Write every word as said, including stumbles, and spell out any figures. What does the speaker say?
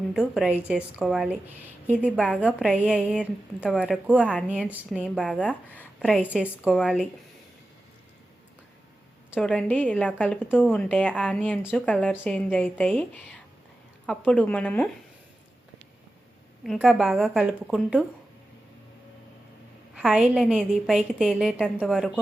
Fry చేసుకోవాలి. ఇది బాగా ఫ్రై అయ్యేంత వరకు ఆనియన్స్ని బాగా ఫ్రై చేసుకోవాలి. చూడండి, ఇలా కలుపుతూ ఉంటే onions colour change అవుతాయి. అప్పుడు మనము ఇంకా బాగా కలుపుకుంటూ ఆయిల్ అనేది పైకి తేలేటంత వరకు.